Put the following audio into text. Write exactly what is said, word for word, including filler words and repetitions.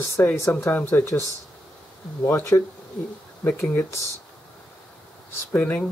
Say sometimes I just watch it making it spinning.